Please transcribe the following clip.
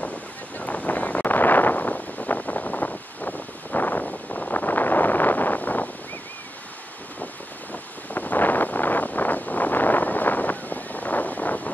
(no speech)